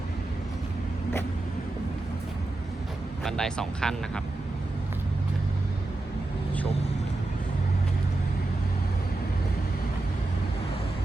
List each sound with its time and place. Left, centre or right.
3.2 s speech: centre